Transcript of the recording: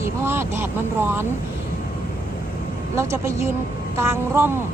เพราะว่าแดดมันร้อน เราจะไปยืนกลางร่ม